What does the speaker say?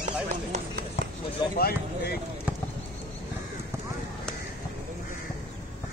5-8.